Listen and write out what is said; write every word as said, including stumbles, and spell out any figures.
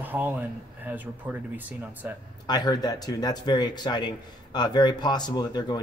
Holland has reported to be seen on set. I heard that too, and that's very exciting. Uh, very possible that they're going.